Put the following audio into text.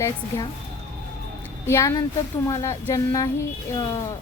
Relax घ्या. यानंतर तुम्हाला ज्यांनाही